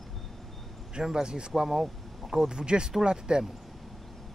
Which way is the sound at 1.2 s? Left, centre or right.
Right.